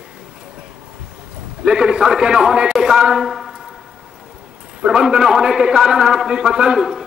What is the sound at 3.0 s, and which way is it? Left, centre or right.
Speech, centre.